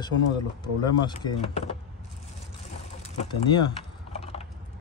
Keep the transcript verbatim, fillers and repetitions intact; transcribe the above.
Es uno de los problemas que, que tenía.